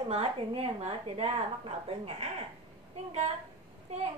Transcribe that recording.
Mệt rồi nghe, mệt rồi đó, bắt đầu tự ngã. Nghe.